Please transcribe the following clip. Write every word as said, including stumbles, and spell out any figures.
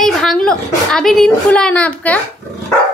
এই ভাঙলো। अभी नींद खुला है ना आपका?